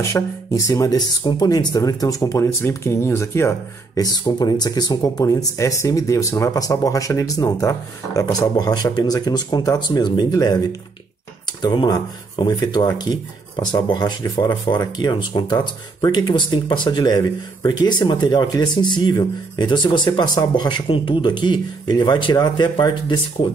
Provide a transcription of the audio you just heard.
Em cima desses componentes. Tá vendo que tem uns componentes bem pequenininhos aqui, ó? Esses componentes aqui são componentes SMD. Você não vai passar a borracha neles não, tá? Vai passar a borracha apenas aqui nos contatos mesmo, bem de leve. Então vamos lá, vamos efetuar aqui, passar a borracha de fora a fora aqui, ó, nos contatos. Por que que você tem que passar de leve? Porque esse material aqui ele é sensível. Então se você passar a borracha com tudo aqui, ele vai tirar até parte desse